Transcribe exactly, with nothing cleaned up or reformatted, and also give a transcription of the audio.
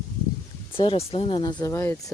Ця рослина називається.